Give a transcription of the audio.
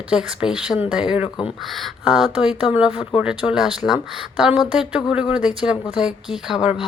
একটা এক্সপ্রেশন দেয় এরকম। তো এই তো আমরা ফুড কোর্টে চলে আসলাম। তার মধ্যে একটু ঘুরে ঘুরে দেখছিলাম কোথায় কি খাবার।